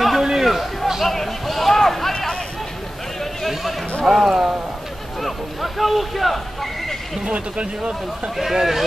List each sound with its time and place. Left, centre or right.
0.0 s a sound: centre
4.0 s speech: centre
7.2 s speech: right
8.4 s speech: centre